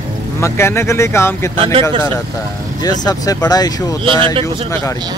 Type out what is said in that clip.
Mechanically काम कितना निकलता रहता है, ये सबसे बड़ा इशू होता है यूज में गाड़ियों।